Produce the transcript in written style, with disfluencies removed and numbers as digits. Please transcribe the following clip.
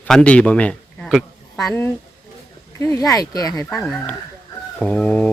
ฝันดีบ่แม่ ค่ะ ก็ ฝันคือยายแก่ให้ฟังน่ะ โอ้